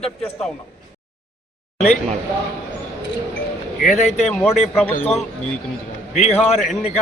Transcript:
చేస్తా ఉన్నాం. ఏదైతే మోడీ ప్రభుత్వం బీహార్ ఎన్నికల